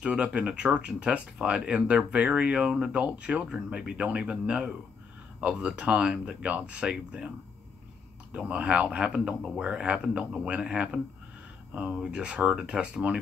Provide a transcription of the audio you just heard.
Stood up in a church and testified, and their very own adult children maybe don't even know of the time that God saved them. Don't know how it happened, don't know where it happened, don't know when it happened. We just heard a testimony.